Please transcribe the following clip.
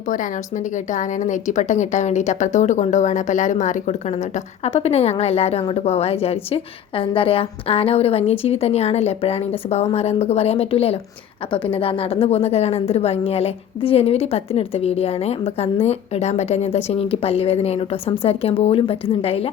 ഇപ്പോൾ ഒരു അനൗൺസ്മെൻറ്റ് കേട്ട് ആനേനെ നെറ്റിപ്പട്ടം കിട്ടാൻ വേണ്ടിയിട്ട് അപ്പുറത്തോട്ട് കൊണ്ടുപോവാണ്. അപ്പോൾ എല്ലാവരും മാറി കൊടുക്കണം കേട്ടോ. അപ്പോൾ പിന്നെ ഞങ്ങളെല്ലാവരും അങ്ങോട്ട് പോകാൻ വിചാരിച്ച്. എന്താ പറയുക, ആന ഒരു വന്യജീവി തന്നെയാണല്ലോ, എപ്പോഴാണ് ഇതിന്റെ സ്വഭാവം മാറാൻ നമുക്ക് പറയാൻ പറ്റില്ലല്ലോ. അപ്പോൾ പിന്നെ ഇതാ നടന്നു പോകുന്നൊക്കെ കാണാൻ എന്തൊരു ഭംഗിയല്ലേ. ഇത് ജനുവരി 10-നെടുത്ത വീഡിയോ ആണ്. നമുക്ക് അന്ന് ഇടാൻ പറ്റാഞ്ഞ എന്താ വെച്ച് കഴിഞ്ഞാൽ എനിക്ക് പല്ലുവേദനയാണ് കേട്ടോ, സംസാരിക്കാൻ പോലും പറ്റുന്നുണ്ടായില്ല.